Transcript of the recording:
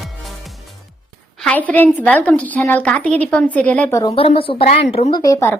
Hi friends, welcome to channel. Karthigai Deepam சீரியலில் இப்போ ரொம்ப ரொம்ப சூப்பராக அண்ட் ரொம்பவே.